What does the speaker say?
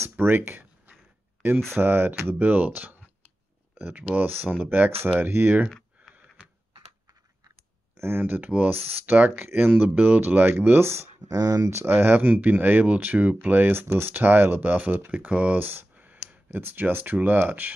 Brick inside the build. It was on the backside here, and it was stuck in the build like this, and I haven't been able to place this tile above it because it's just too large.